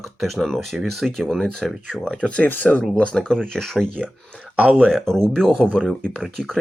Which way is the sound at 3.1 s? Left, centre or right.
Centre.